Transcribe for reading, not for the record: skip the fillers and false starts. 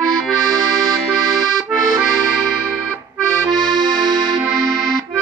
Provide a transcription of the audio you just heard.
(no speech)